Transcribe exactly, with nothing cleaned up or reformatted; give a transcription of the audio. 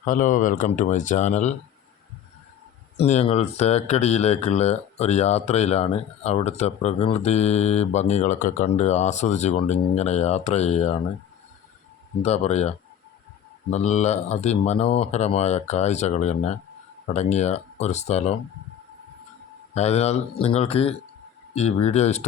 Hello, welcome to my channel. ഇന്ന് ഞങ്ങൾ തേക്കടിയിലേക്കുള്ള ഒരു യാത്രയിലാണ്. അവിടുത്തെ പ്രകൃതി ഭംഗികളൊക്കെ കണ്ട് ആസ്വദിച്ചു കൊണ്ട് ഇങ്ങനെ യാത്ര ചെയ്യുകയാണ്. എന്താ പറയുക, നല്ല അതിമനോഹരമായ കാഴ്ചകൾ തന്നെ അടങ്ങിയ ഒരു സ്ഥലം. ആയതിനാൽ നിങ്ങൾക്ക് ഈ വീഡിയോ ഇഷ്ടം.